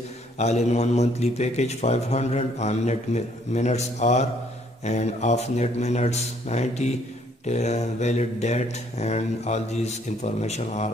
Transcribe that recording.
All-in-one monthly package 500 on net minutes R and off net minutes 90, valid date, and all these information are.